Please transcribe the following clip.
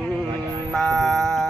ꞌna.